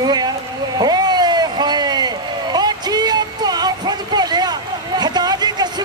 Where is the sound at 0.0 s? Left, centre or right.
Centre.